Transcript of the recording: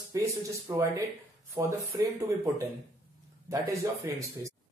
Space which is provided for the frame to be put in, that is your frame space.